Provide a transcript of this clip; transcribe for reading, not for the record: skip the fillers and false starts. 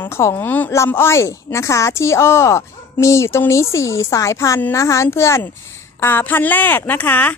ของลำอ้อยนะคะ ที่อ้อมีอยู่ตรงนี้ 4 สายพันธุ์นะคะเพื่อน พันธุ์แรกนะคะ